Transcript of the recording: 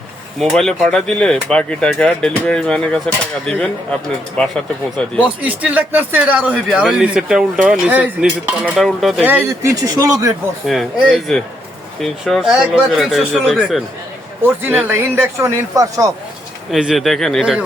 মোবাইলে পাঠা দিলে বাকি টাকা ডেলিভারি ম্যানের কাছে টাকা দিবেন, আপনার বাসাতে পৌঁছা দিয়ে। বস, স্টিল দেখতে এটা আরো হেভি, আরো। নিচেরটা উল্টো, নিচের তলাটা উল্টো দেখি। এই যে 316 গ্রেড বস। হ্যাঁ, এই যে 316 গ্রেড, এই যে দেখছেন। অরিজিনাল ইন্ডাকশন ইনফার সব। এই যে দেখেন এটা।